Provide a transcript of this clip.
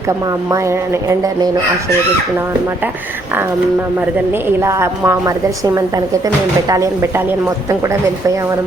ఇంకా మా అమ్మ అండ్ నేను ఆశీర్వదిస్తున్నాం అనమాట మా మరదల్ని. ఇలా మా మరదలు శ్రీమంతానికైతే మేము బెటాలియన్ మొత్తం కూడా వెళ్ళిపోయాం అనమాట.